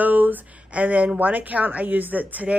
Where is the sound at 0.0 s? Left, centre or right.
Right.